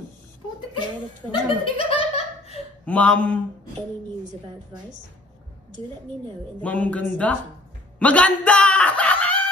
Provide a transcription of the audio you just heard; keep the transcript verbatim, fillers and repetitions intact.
Putik. nine of twenty. Ma'am. Any news about Vice? Do let me know in the Ma'am comment ganda. section. Maganda!